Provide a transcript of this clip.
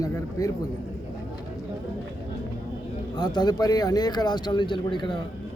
నగర్ పేరు పొందింది. ఆ తదుపరి అనేక రాష్ట్రాల నుంచి కూడా ఇక్కడ